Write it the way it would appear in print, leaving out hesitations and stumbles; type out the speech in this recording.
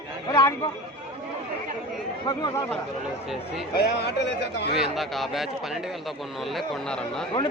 వచ్చేసి ఇవి ఇందాక ఆ బ్యాచ్ 12,000తో కొన్న వాళ్ళే కొన్నారన్న.